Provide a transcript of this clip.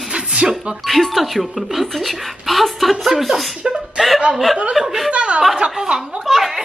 피스타치오가 피스타치오 그래 파스타치오 씨. 아, 못 들은 척 했잖아. 자꾸 반복해.